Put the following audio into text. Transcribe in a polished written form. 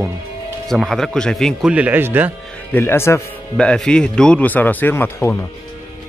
زي ما حضراتكم شايفين كل العيش ده للأسف بقى فيه دود وصراصير مطحونة.